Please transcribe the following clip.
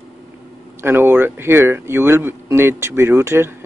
And over here you will need to be rooted.